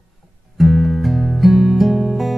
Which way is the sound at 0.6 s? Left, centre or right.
Centre.